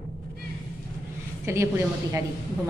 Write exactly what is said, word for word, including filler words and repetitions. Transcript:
चलिए पूरे मोतिहारी घुमा।